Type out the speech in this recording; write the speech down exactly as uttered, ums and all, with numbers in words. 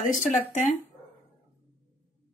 स्वादिष्ट लगते हैं।